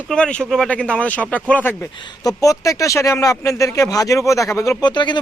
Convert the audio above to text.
শুক্রবার, এই শুক্রবারটা কিন্তু আমাদের শপটা খোলা থাকবে। তো প্রত্যেকটা শাড়ি আমরা আপনাদেরকে ভাঁজের উপর দেখাবো। এগুলো প্রত্যেকটা কিন্তু।